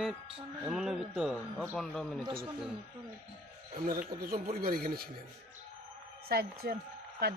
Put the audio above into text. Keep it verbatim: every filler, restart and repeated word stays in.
এমন তো ও পনেরো মিনিটের ভিতরে। আপনারা কতজন পরিবার এখানে ছিলেন? চারজন।